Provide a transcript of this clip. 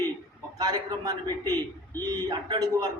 ఒక కార్యక్రమాన్ని పెట్టి ఈ అట్టడుగు వర్గ.